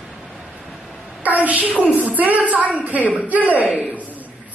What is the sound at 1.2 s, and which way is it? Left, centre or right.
A child's voice, right.